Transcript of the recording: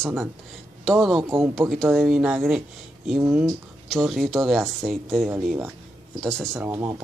Sazonar todo con un poquito de vinagre y un chorrito de aceite de oliva. Entonces se lo vamos a poner.